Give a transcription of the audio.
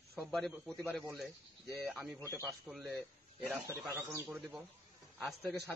সববারে প্রতিবারে বলে যে আমি ভোটে পাশ করলে এই রাস্তাটি পাকাকরণ করে দিব। আজ থেকে 7